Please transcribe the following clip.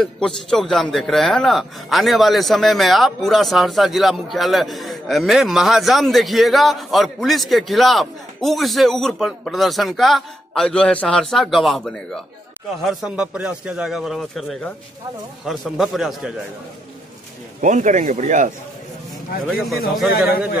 कोसी चौक जाम देख रहे हैं ना, आने वाले समय में आप पूरा सहरसा जिला मुख्यालय में महाजाम देखिएगा और पुलिस के खिलाफ उग्र से उग्र प्रदर्शन का जो है सहरसा गवाह बनेगा। का हर संभव प्रयास किया जाएगा बरामद करने का, हर संभव प्रयास किया जाएगा। कौन करेंगे प्रयास? करेंगे, प्रशासन करेंगे।